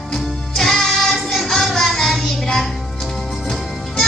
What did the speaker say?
Czasem orła na niej brak.